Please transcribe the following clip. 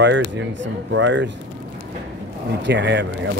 Breyers, you need some Breyers? You can't have any. How